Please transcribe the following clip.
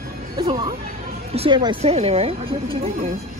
It's a long. You see everybody standing there, right? What you thinking?